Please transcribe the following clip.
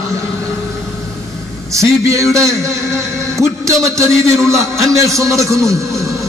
CBIയുടെ കുറ്റമറ്റ രീതിയിലുള്ള അന്വേഷണം നടക്കുന്നു.